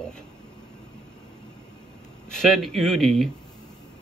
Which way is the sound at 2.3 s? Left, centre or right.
Centre.